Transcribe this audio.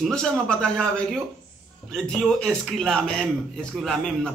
Non sèlman pataje avèk yo, di yo enskri la menm, enskri la menm nan.